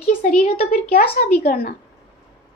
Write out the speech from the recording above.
ही शरीर है तो फिर क्या शादी करना।